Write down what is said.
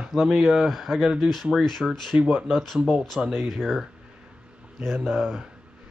Let me, I got to do some research, see what nuts and bolts I need here. And